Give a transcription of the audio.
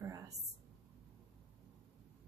For us.